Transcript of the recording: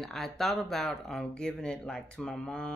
I thought about giving it like to my mom.